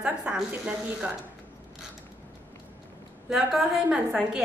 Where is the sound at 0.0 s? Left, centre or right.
Centre.